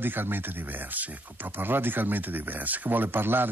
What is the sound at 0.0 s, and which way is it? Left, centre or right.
Speech, right.